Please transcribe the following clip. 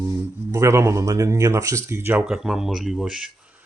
Bo wiadomo, no, nie na wszystkich działkach mam możliwość.